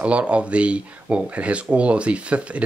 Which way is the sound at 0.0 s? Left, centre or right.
Right.